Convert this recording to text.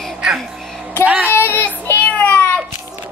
Come here, the T-Rex.